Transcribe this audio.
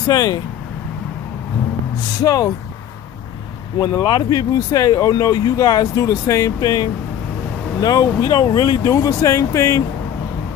Saying. So, when a lot of people say, oh no, you guys do the same thing. No, we don't really do the same thing.